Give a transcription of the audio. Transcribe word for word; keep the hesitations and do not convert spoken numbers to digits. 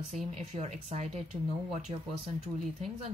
Same if you're excited to know what your person truly thinks and